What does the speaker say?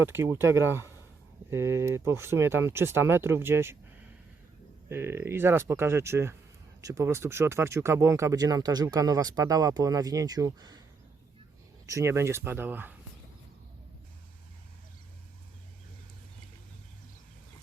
Środki Ultegra, po w sumie tam 300 metrów gdzieś. I zaraz pokażę, czy po prostu przy otwarciu kabłąka będzie nam ta żyłka nowa spadała po nawinięciu, czy nie będzie spadała.